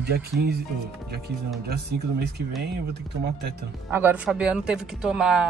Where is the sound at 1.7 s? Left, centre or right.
Right.